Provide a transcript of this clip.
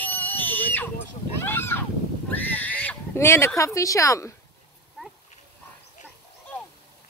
Near the coffee shop.